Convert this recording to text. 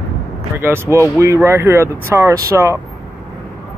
Alright guys, well, we right here at the tire shop.